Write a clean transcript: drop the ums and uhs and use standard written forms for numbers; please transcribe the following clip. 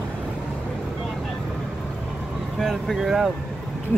Trying to figure it out.